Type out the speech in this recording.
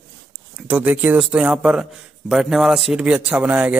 तो देखिए दोस्तों, यहाँ पर बैठने वाला सीट भी अच्छा बनाया गया।